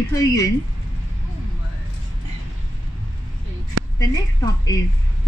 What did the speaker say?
翠苑。 The next stop is。